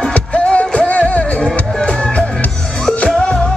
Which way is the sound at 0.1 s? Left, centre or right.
Left.